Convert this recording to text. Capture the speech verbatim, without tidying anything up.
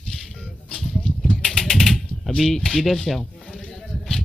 अभी इधर से आओ.